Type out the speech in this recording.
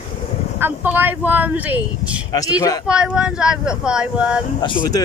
And 5 worms each. You've got 5 worms, I've got 5 worms. That's what we're doing.